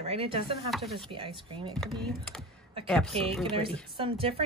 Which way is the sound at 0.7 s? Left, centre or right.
Centre.